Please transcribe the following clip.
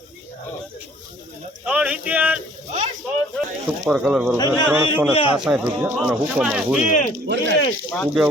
370. Super colour વાળું છે, 366 રૂપિયા અને હુકો માલ હુરીનો ઉગે.